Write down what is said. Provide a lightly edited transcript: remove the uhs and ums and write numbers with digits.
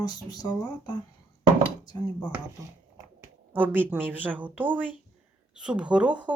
Масу салата це небагато. Обід мій вже готовий. Суп гороховий.